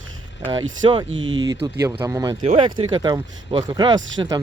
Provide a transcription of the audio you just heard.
І все. І тут є там моменти електрика, там лакокрасочне, там.